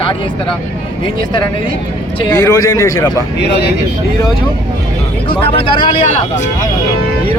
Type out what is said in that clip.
Start చేస్తారా, ఏం చేస్తారా అనేది. ఈ రోజు ఏం చేసిరబ్బా? ఈ రోజు శంకుస్థాపన జరగాలి. అలా. ఈ.